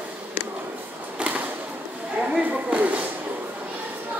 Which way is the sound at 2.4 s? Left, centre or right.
Right.